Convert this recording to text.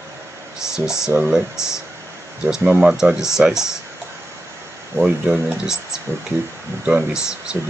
So select, does not matter the size. What you just need is, okay, you've done this. So.